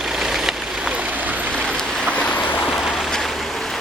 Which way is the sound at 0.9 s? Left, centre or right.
Right.